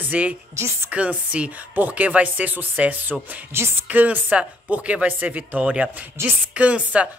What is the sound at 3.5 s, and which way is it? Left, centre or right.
Speech, right.